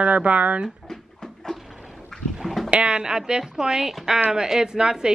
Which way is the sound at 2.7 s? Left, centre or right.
Right.